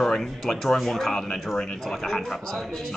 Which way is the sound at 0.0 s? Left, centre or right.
Centre.